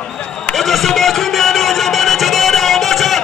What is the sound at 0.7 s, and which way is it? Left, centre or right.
Music, centre.